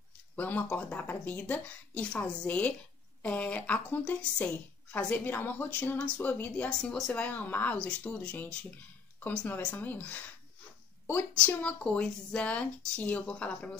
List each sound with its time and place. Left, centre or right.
0.4 s a woman's voice: centre
11.4 s a woman's voice: centre